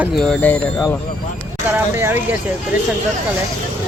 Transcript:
ગયો ડાયરેક્ટ. હાલો, અત્યારે આપણે આવી ગયા છે ક્રિશન સર્કલે.